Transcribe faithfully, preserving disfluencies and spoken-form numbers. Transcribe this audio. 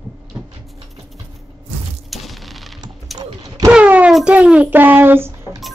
No, dang it, guys.